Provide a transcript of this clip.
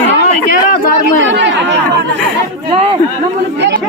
11,000 में।